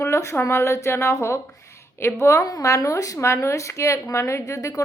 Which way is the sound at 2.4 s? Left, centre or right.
Left.